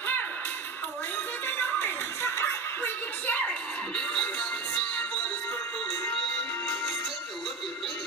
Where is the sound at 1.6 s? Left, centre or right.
Left; by 5.0 s centre.